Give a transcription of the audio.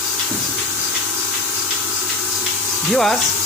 Viewers,